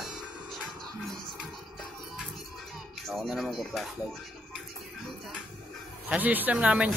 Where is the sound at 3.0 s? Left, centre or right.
Centre.